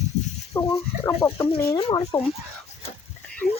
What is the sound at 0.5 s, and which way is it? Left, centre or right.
Speech, left.